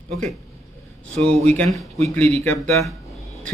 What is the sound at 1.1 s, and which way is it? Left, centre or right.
Speech, right.